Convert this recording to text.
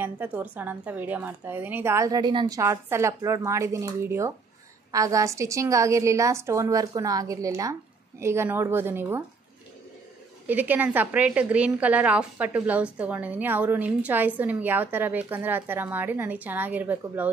ಅಂತ ತೋರಿಸೋಣ ಅಂತ ವೀಡಿಯೋ ಮಾಡ್ತಾಯಿದ್ದೀನಿ. ಇದು ಆಲ್ರೆಡಿ ನಾನು ಶಾರ್ಟ್ಸಲ್ಲಿ ಅಪ್ಲೋಡ್ ಮಾಡಿದ್ದೀನಿ ವೀಡಿಯೋ. ಆಗ ಸ್ಟಿಚಿಂಗ್ ಆಗಿರಲಿಲ್ಲ, ಸ್ಟೋನ್ ವರ್ಕೂ ಆಗಿರಲಿಲ್ಲ. ಈಗ ನೋಡ್ಬೋದು ನೀವು. ಇದಕ್ಕೆ ನಾನು separate green colour half ಪಟ್ಟು ಬ್ಲೌಸ್ ತೊಗೊಂಡಿದ್ದೀನಿ. ಅವರು ನಿಮ್ಮ ಚಾಯ್ಸು, ನಿಮ್ಗೆ ಯಾವ ಥರ ಬೇಕಂದ್ರೆ ಆ ಥರ ಮಾಡಿ, ನನಗೆ ಚೆನ್ನಾಗಿರಬೇಕು ಬ್ಲೌಸ್.